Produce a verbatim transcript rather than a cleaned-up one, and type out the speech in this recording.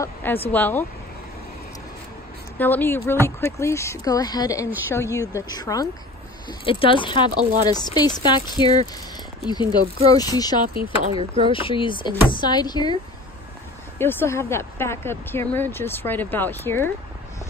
As well. Now let me really quickly go ahead and show you the trunk. It does have a lot of space back here. You can go grocery shopping, fit all your groceries inside here. You also have that backup camera just right about here.